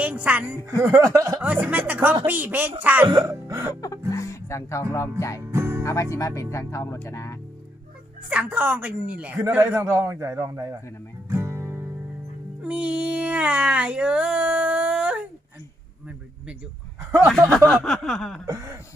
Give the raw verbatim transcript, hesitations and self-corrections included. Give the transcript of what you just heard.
ลงฉัน เออสิแม่ตะคอปปี้เพลงฉัน สังทองลองใจเอาไปสิมาเป็นสังทองรจนา สังทองกันนี่แหละ คืออะไรทางทองลองใจลองได้ล่ะ คือนะไหม เมียเอ้ยอันมันเป็นอยู่